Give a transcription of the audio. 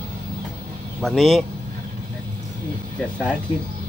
วันนี้ จะสาธิต